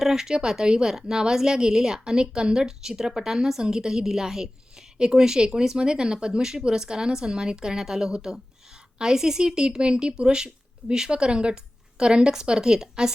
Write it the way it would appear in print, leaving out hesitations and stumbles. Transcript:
आंतरराष्ट्रीय पातळीवर नावाजल्या गेलेल्या अनेक कन्नड चित्रपटांना संगीतही दिलं आहे. 1919मध्ये त्यांना पद्मश्री पुरस्कारानं सन्मानित करण्यात आलं होतं. ICC T20 पुरुष विश्वकरंडक स्पर्धेत आज.